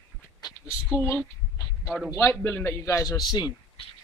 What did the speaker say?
The school, or the white building that you guys are seeing.